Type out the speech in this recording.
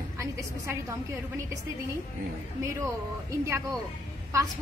अनि त्यस पछाडि धम्कीहरू पनि त्यस्तै दिने। मेरो इन्डियाको पासपोर्ट।